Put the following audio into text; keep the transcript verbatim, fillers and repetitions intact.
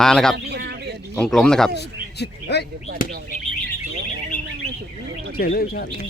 มาแล้วครับ ของกลมนะครับ ใช่เลยใช่.